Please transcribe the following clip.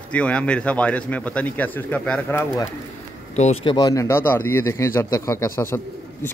हुए हैं मेरे साथ वायरस में, पता नहीं कैसे उसका पैर ख़राब हुआ है। तो उसके बाद अंडा उतार दिए, देखें जरदखा कैसा सब।